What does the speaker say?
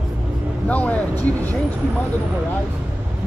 Não é dirigente que manda no Goiás.